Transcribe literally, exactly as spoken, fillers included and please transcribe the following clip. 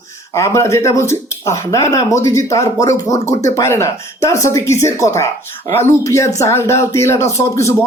আমরা যেটা বলছি, আহ না না, মোদিজি তারপরেও ফোন করতে পারে না, তার সাথে কিসের কথা? আলু, পেঁয়াজ, চাল, ডাল, তেল, আটা সব কিছু।